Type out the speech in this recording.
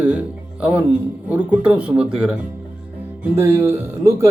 அவன் ஒரு குற்றம் சுமத்துகிறான். இந்த லூக்கா.